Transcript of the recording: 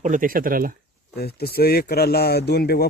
वापरलं ते क्षेत्राला? तर तसं एकराला 2 बॅग.